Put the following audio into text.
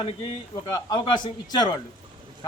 ఒక అవకాశం ఇచ్చారు వాళ్ళు.